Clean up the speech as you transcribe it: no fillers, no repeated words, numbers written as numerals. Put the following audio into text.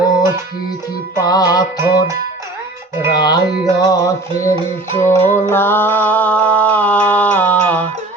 স্মৃতি পাথর রাই রসের শোলা।